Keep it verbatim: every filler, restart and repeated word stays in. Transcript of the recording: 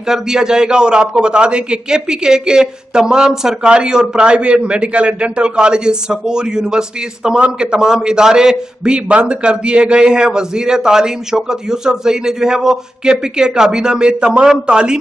कर दिया जाएगा। और आपको बता दें कि के पी के के तमाम सरकारी और private medical and dental colleges, school, universities, तमाम के तमाम इदारे भी बंद कर दिए गए हैं। वजीर तालीम शौकत यूसुफज़ई ने जो है वो के पी के काबीना में तमाम तालीम।